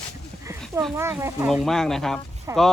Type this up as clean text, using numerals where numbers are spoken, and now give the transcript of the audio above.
งงมากเลยค่ะ งงมากนะครับ ก็